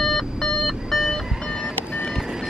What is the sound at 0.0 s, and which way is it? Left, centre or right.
Alarm clock, centre.